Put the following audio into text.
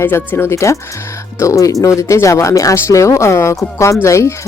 যাচ্ছে নদীটা, তো ওই নদীতে যাব। আমি আসলেও খুব কম যাই।